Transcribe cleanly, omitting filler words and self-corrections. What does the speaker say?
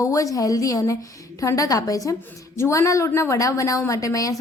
બહુ જ હેલ્ધી અને ઠંડક આપે છે. જુવારના લોટના વડા બનાવવા માટે મેં અહીંયા